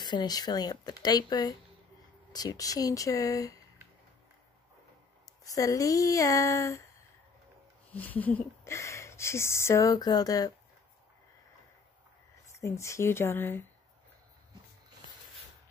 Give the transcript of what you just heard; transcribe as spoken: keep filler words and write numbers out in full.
Finish filling up the diaper to change her. Celia! She's so curled up. This thing's huge on her.